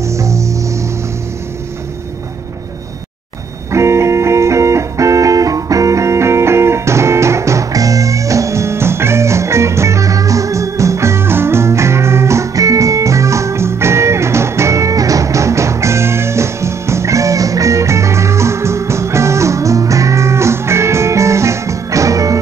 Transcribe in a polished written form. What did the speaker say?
(no speech)